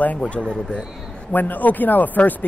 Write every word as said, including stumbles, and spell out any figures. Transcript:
Language a little bit. When Okinawa first